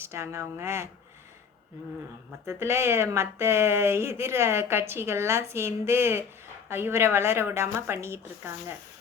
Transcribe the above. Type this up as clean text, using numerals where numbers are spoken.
அவங்க. மொத்தத்தில் மற்ற எதிர் கட்சிகள்லாம் சேர்ந்து இவரை வளர விடாமல் பண்ணிக்கிட்டு இருக்காங்க.